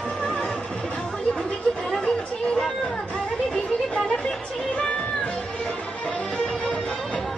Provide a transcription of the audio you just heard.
భువికి తరలించేలా, ధరణి దివిని తలపించేలా.